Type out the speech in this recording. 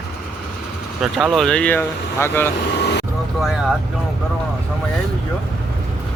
તો ચાલો જઈએ હવે આગળ. તો આપણો અહીંયા હાથ ગણું કરવાનો સમય આવી ગયો.